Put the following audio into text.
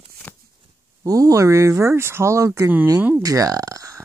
Ooh, a reverse holo Greninja.